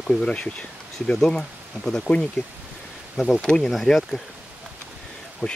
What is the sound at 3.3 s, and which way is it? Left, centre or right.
Speech, centre.